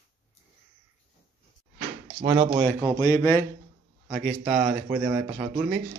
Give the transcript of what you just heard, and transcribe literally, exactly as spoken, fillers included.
Bueno, pues como podéis ver, aquí está después de haber pasado el Turmix.